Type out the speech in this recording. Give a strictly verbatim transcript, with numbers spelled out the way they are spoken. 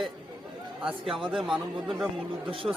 আজকে আমাদের মানববন্ধনটার মূল উদ্দেশ্য।